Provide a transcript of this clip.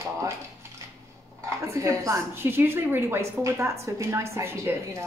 Bought. That's a good plan. She's usually really wasteful with that, so it'd be nice if she did.